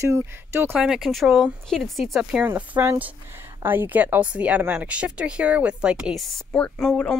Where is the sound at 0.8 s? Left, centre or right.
Centre.